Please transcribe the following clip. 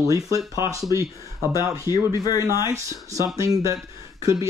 Leaflet possibly about here would be very nice. Something that could be